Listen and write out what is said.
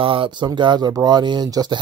Some guys are brought in just to